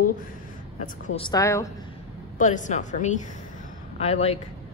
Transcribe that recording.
That's a cool style, but it's not for me. I like